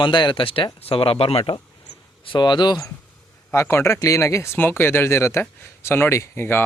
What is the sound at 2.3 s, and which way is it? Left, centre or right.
Speech, left.